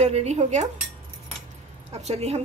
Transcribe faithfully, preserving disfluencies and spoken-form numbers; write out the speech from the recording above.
Ready हो गया। अब चलिए हम।